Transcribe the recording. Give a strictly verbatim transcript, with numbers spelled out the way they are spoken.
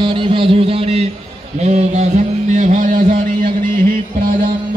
पशुदानि लोकसन्यभयसानि अग्निः प्रजां।